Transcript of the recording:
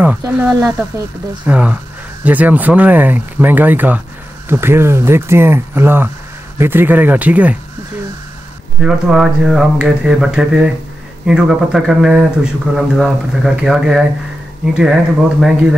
चलो अल्लाह तौफीक दे। हाँ, जैसे हम सुन रहे हैं महंगाई का, तो फिर देखते हैं अल्लाह बेहतरी करेगा, ठीक है जी। तो आज हम गए थे भट्ठे पे ईंटों का पता करने, तो शुक्र अल्हम्दुलिल्लाह पता करके आ गए हैं। ईंटें हैं तो बहुत महंगी।